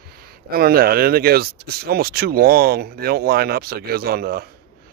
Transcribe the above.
I don't know. And then it goes, it's almost too long. They don't line up, so it goes on the